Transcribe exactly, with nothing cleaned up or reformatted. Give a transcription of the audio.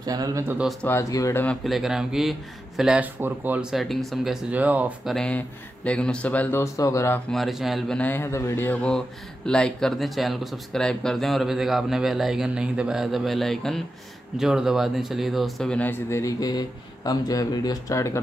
Channel में। तो दोस्तों आज की वीडियो में आपके लेकर आया हूँ कि flash for call settings हम कैसे जो है ऑफ़ करें। लेकिन उससे पहले दोस्तों अगर आप हमारे चैनल पर नए हैं तो वीडियो को लाइक कर दें, चैनल को सब्सक्राइब कर दें और अभी तक आपने बेल आइकन नहीं दबाया तो बेल आइकन जोर दबा दें। चलिए दोस्तों बिना इसी देरी के हम जो है वीडियो स्टार्ट कर।